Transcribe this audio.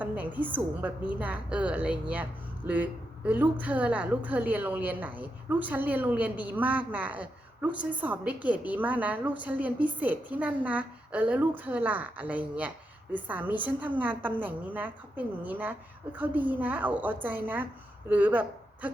ตำแหน่งที่สูงแบบนี้นะ เอออะไรเงี้ยหรือเออลูกเธอล่ะ ลูกเธอเรียนโรงเรียนไหน ลูกฉันเรียนโรงเรียนดีมากนะเออลูกฉันสอบได้เกรดดีมากนะ ลูกฉันเรียนพิเศษที่นั่นนะเออแล้วลูกเธอล่ะอะไรเงี้ยหรือสามีฉันทำงานตำแหน่งนี้นะเขาเป็นอย่างนี้นะเออเขาดีนะเอาใจนะ หรือแบบเธอ